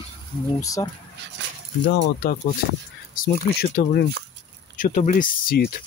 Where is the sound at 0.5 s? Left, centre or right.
Centre.